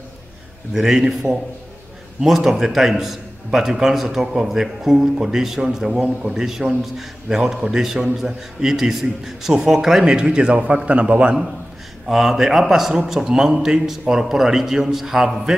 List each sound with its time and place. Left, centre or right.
0.7 s a man's voice: centre
2.2 s a man's voice: centre; by 11.3 s right
12.1 s a man's voice: centre